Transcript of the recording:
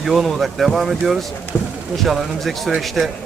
Yoğun olarak devam ediyoruz. İnşallah önümüzdeki süreçte.